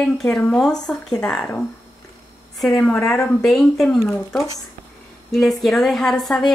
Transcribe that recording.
Miren qué hermosos quedaron. Se demoraron 20 minutos y les quiero dejar saber.